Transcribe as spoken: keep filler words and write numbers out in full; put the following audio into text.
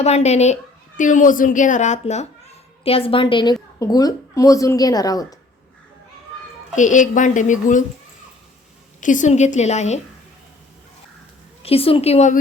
भांड्याने तीळ मोजून घेणार आहात ना, त्याच भांड्याने गूळ मोजून घेणार आहोत. हे एक भांडं मी गूळ खिसून घेतलेलं आहे. खिसून किंवा.